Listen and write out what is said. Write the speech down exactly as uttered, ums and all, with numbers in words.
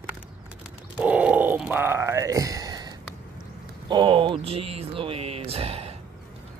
Oh my. Oh, jeez Louise.